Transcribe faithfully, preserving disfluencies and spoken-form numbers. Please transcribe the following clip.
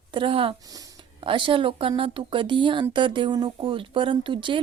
राहा. अशा लोकांना तू कधीही अंतर देऊ नको. परंतु जे.